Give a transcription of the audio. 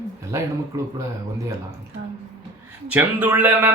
ಎಲ್ಲ ಹೆಣ್ಮಕ್ಳು ಕೂಡ ಒಂದೇ ಅಲ್ಲ ಅಂತ. ಚಂದುಳ್ಳ.